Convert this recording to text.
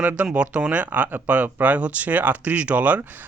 দাম বর্তমানে প্রায় হচ্ছে $38।